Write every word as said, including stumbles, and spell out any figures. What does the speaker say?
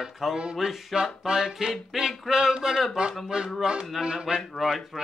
Coal was shot by a kid big crow, but her bottom was rotten and it went right through.